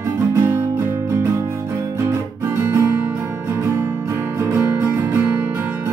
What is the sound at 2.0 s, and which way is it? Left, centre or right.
Guitar, right.